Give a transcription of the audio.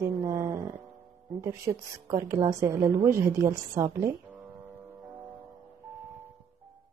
ندير شوية السكر glacé على الوجه ديال الصابلي.